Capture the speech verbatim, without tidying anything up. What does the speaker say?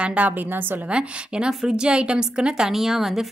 வேண்டாம் அப்படின்னு தான் சொல்லுவேன். ஏன்னா ஃப்ரிட்ஜ் ஐட்டம்ஸ்க்குன்னு தனியாக வந்து.